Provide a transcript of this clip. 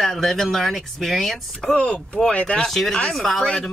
That live and learn experience. Oh boy, that she would have just followed.